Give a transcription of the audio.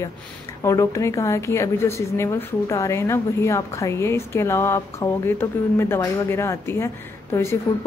और डॉक्टर ने कहा कि अभी जो सीजनेबल फ्रूट आ रहे हैं ना वही आप खाइए, इसके अलावा आप खाओगे तो क्योंकि उनमें दवाई वगैरह आती है तो इसे फूड।